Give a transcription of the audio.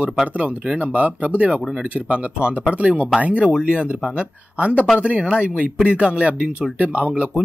ஒரு படத்தில் வந்துட்டு நம்ம பிரபுதேவா கூட நடிச்சிருப்பாங்க. ஸோ அந்த படத்தில் இவங்க பயங்கர ஒல்லியாக இருந்திருப்பாங்க. அந்த படத்துல என்னன்னா இவங்க இப்படி இருக்காங்களே அப்படின்னு சொல்லிட்டு அவங்கள.